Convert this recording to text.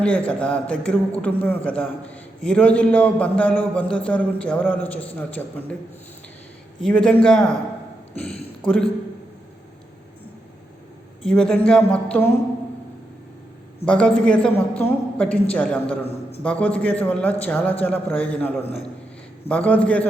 కదా, దగ్గర కుటుంబమే కదా. ఈ రోజుల్లో బంధాలు బంధుత్వాల గురించి ఎవరు ఆలోచిస్తున్నారు చెప్పండి? ఈ విధంగా మొత్తం భగవద్గీత మొత్తం పఠించాలి అందరూ. భగవద్గీత వల్ల చాలా చాలా ప్రయోజనాలు ఉన్నాయి. భగవద్గీత.